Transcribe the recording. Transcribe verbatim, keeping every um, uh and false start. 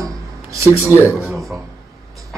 Six years. Un enfant.